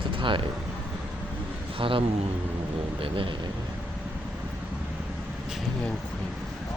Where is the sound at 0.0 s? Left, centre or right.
Right.